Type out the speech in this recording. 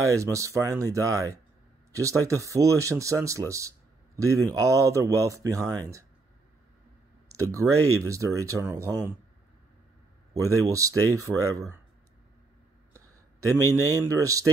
Must finally die, just like the foolish and senseless, leaving all their wealth behind. The grave is their eternal home, where they will stay forever. They may name their estate.